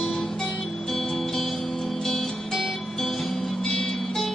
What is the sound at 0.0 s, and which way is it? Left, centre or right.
Music, centre.